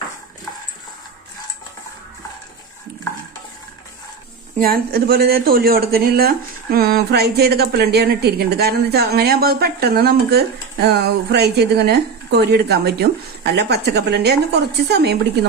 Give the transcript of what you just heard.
ഞാൻ ഇതുപോലെ തൊലി കൊടുക്കാനുള്ള ഫ്രൈ ചെയ്ത കപ്പലണ്ടിയാണ് ഇട്ടിരിക്കുന്നത്. കാരണം എന്താ വെച്ചാൽ അങ്ങനെയാകുമ്പോൾ അത് പെട്ടെന്ന് നമുക്ക് ഫ്രൈ ചെയ്ത് ഇങ്ങനെ കോരിയെടുക്കാൻ പറ്റും. അല്ല പച്ചക്കപ്പലണ്ടി അതിന് കുറച്ച് സമയം പിടിക്കുന്നു.